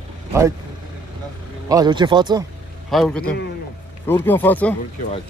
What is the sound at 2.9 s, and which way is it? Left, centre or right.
Speech, centre.